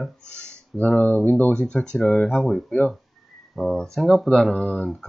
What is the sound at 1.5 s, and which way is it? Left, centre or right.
Speech, centre.